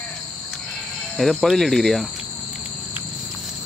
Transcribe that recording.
ஏதோ பதில் எடுக்கிறியா?